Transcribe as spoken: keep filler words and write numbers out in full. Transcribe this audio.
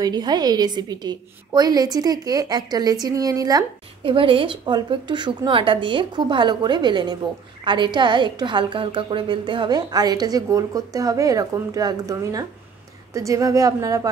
তৈরি হয় এই রেসিপিটি। ওই লেচি থেকে একটা লেচি নিয়ে নিলাম। এবারে অল্প একটু শুকনো আটা দিয়ে খুব ভালো করে বেলে নেব। আর এটা একটু হালকা হালকা করে বেলতে হবে, আর এটা যে গোল করতে হবে এরকমটা একদমই না। তো যেভাবে আপনারা।